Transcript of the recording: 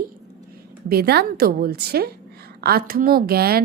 বেদান্ত বলছে আত্মজ্ঞান।